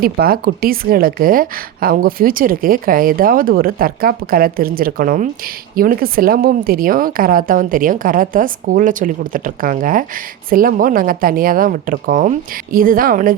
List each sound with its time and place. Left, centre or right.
0.0 s a woman's voice: right